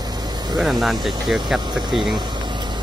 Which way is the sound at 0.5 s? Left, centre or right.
Centre.